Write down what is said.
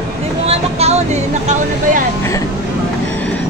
Hindi mo nga nakaon eh. Nakaon na ba yan?